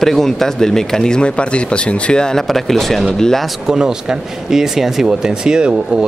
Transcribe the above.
Preguntas del mecanismo de participación ciudadana para que los ciudadanos las conozcan y decidan si voten sí o